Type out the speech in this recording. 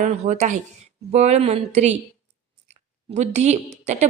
होत आहे. बळ, मंत्री, बुद्धी.